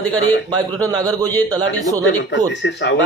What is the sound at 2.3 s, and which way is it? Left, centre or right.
Speech, left.